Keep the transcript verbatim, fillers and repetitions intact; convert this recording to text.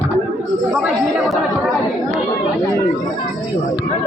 বাবা।